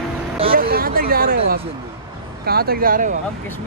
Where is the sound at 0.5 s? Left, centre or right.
Right.